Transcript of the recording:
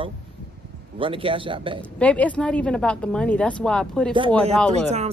Run the Cash App back. Babe, it's not even about the money. That's why I put it for $1.